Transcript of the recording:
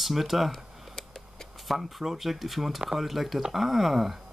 Smitter fun project, if you want to call it like that.